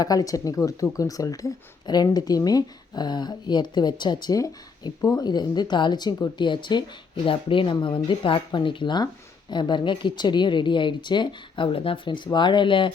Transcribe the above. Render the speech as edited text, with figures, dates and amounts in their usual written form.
தக்காளி சட்னிக்கு ஒரு தூக்குன்னு சொல்லிட்டு ரெண்டுத்தையுமே எடுத்து வச்சாச்சு. இப்போது இதை வந்து தாளிச்சும் கொட்டியாச்சு. இதை அப்படியே நம்ம வந்து பேக் பண்ணிக்கலாம். பாருங்கள், கிச்சடியும் ரெடி ஆகிடுச்சு. அவ்வளோதான் ஃப்ரெண்ட்ஸ். வாழை இலை.